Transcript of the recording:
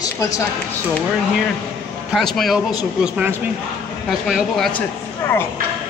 Split second. So we're in here, past my elbow, so it goes past me. Past my elbow, that's it. Oh.